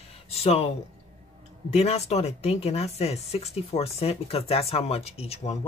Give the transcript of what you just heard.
So then I started thinking, I said 64 cents because that's how much each one